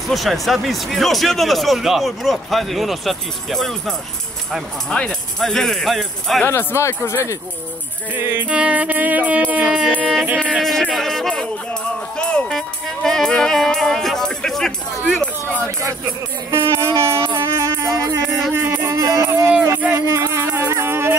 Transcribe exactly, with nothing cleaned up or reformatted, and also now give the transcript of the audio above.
Slušaj, sad mi sviramo. Još jednom da se oženi, moj bro. Hajde. Nuno, sad ti spjevaj. Koju znaš? Ajmo. Ajde. Ajde, ajde, ajde. Danas majko ženi. Sina svoga, to! Svira.